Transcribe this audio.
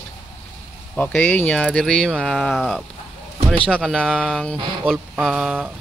Okay, nya diri ano siya kanang all.